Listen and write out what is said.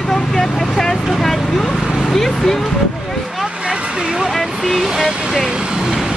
Don't get a chance to hug you, kiss you, wake up next to you, and see you every day.